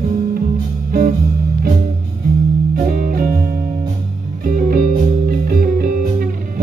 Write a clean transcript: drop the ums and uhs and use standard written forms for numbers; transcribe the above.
(no speech)